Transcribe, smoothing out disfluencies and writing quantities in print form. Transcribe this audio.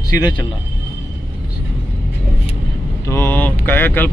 सीधे चलना। तो कहेगा कल।